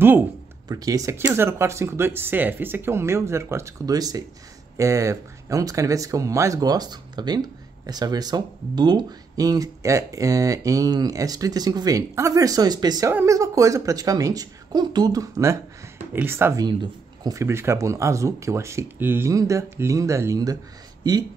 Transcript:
Blue, porque esse aqui é o 0452CF, esse aqui é o meu 0452C. É um dos canivetes que eu mais gosto, tá vendo? Essa versão Blue em S35VN. A versão especial é a mesma coisa praticamente, contudo, né? Ele está vindo com fibra de carbono azul, que eu achei linda, linda, linda. E